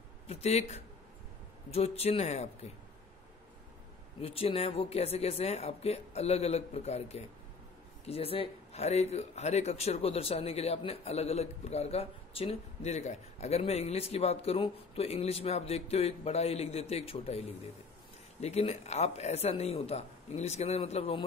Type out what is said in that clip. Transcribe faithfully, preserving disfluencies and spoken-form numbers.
प्रत्येक जो चिन्ह है आपके, जो चिन्ह है वो कैसे कैसे हैं आपके, अलग अलग प्रकार के हैं। कि जैसे हर एक हर एक अक्षर को दर्शाने के लिए आपने अलग अलग प्रकार का चिन्ह दे रखा है। अगर मैं इंग्लिश की बात करूं तो इंग्लिश में आप देखते हो एक बड़ा ए लिख देते, एक छोटा ए लिख देते, लेकिन आप ऐसा नहीं होता इंग्लिश के अंदर, मतलब रोमन।